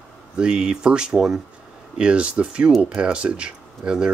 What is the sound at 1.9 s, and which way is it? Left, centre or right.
Speech, right.